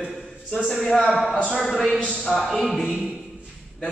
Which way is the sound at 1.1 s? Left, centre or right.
Centre.